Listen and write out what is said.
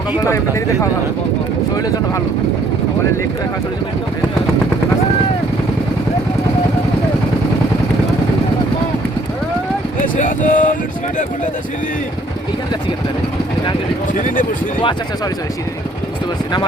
সকালবেলা এমনি দেরিতে খাওয়া ভালো, শরীরের জন্য ভালো। সকালে লেট করে খাওয়া শরীরের জন্য উপকার। এইখানে যাচ্ছি কেন তাহলে? সিঁড়ি নেবো, সিঁড়ি। ও আচ্ছা আচ্ছা, সরি সরি, সিঁড়ি বুঝতে পারছি না।